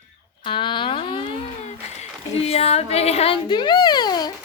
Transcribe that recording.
Aa, Rüya beğendi mi?